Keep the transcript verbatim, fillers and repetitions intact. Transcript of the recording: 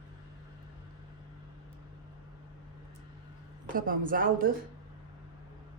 Tabağımıza aldık.